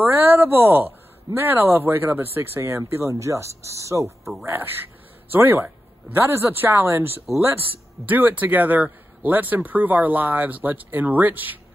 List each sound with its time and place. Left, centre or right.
0.0 s speech: right
5.3 s speech: right